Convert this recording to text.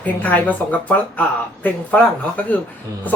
เพลงไทยผสมกับฝรั่งเพลงฝรั่งเนาะก็คือ ผส